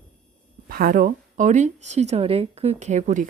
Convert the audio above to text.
바로 어린 시절의 그 개구리.